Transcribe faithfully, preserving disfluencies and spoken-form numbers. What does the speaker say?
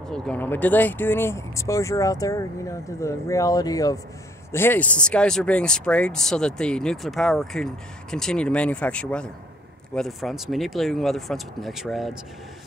What's going on? But do they do any exposure out there, you know, to the reality of the hey, the skies are being sprayed so that the nuclear power can continue to manufacture weather, weather fronts, manipulating weather fronts with NEXRADs.